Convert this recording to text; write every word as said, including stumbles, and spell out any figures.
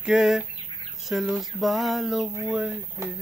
Que se los va lo bueno.